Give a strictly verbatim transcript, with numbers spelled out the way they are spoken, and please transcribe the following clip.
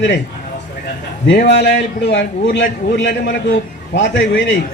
దేవాలయాలు ఇప్పుడు ఊర్ల ఊర్లన్నీ మనకు పాతవి పోయినాయి.